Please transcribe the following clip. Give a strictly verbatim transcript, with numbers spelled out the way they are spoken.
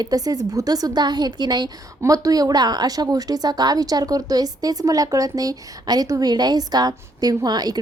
तसेच भूतसुद्धा आहेत की नाही? मग तू एवढा अशा गोष्टीचा का विचार करतोयस तेच मला कळत नाही. आणि तू वेडा आहेस का? तेव्हा इकडे.